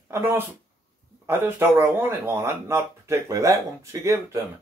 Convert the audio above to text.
I just told her I wanted one. Not particularly that one. She gave it to me.